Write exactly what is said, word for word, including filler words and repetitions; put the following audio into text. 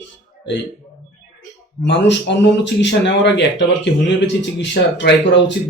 এই মানুষ অন্য অন্য চিকিৎসা নেওয়ার আগে একটাবার কি হোমিওপ্যাথি চিকিৎসা ট্রাই করা উচিত?